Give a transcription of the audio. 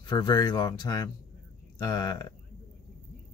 for a very long time.